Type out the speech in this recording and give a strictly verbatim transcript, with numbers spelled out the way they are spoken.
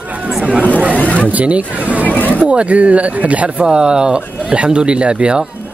فهمتيني؟ وهاد الحرفة الحمد لله بها.